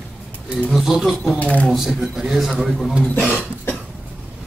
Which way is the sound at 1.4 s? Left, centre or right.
Left.